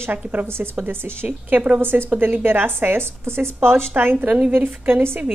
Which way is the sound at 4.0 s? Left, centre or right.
Right.